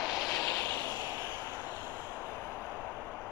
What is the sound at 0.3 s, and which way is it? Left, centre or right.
Vehicle, left.